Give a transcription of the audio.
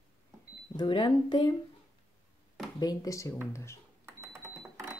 Durante 20 segundos.